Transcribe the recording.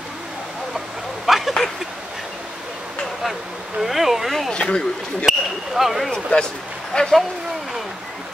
빨리. 아, 왜요, 왜요? 이름이 왜 이러냐? 아, 왜요? 다시. 아, 방금.